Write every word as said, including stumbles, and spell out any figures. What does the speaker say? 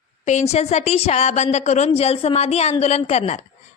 पेन्शनसाठी शाळा बंद करून जलसमाधी आंदोलन करणार.